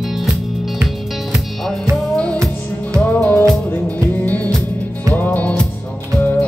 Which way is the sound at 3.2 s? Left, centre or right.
Centre.